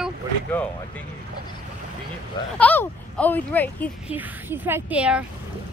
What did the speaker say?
Where'd he go? I think he left. Oh, he's right. He's right there.